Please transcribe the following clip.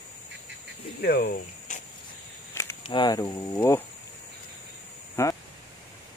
Belum. Aduh. Ha?